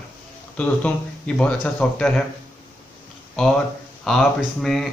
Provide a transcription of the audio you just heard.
तो दोस्तों ये बहुत अच्छा सॉफ्टवेयर है और आप इसमें।